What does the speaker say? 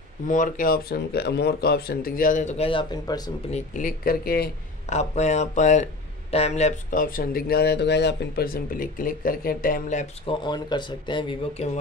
मोर का ऑप्शन दिख जाता है। तो गाइस आप इन पर सिंपली क्लिक करके आपको यहाँ पर टाइम लैप्स का ऑप्शन दिख जाता है। तो गाइस आप इन पर सिंपली क्लिक करके टाइम लैप्स को ऑन कर सकते हैं वीवो के।